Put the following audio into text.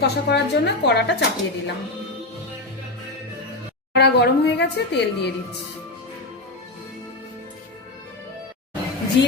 কষা করার জন্য কড়াটা চাপিয়ে দিলাম। কড়া গরম হয়ে গেছে, তেল দিয়ে দিচ্ছি।